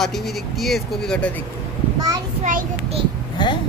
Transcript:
आती हुई दिखती है, इसको भी घटा दिखती है। बारिश वाली घटे है।